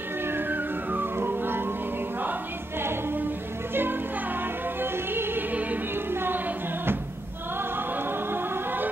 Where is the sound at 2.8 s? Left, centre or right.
Right.